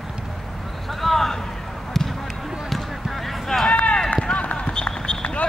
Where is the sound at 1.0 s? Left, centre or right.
Centre.